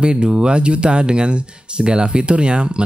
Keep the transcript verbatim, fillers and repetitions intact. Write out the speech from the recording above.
dua juta dengan segala fiturnya.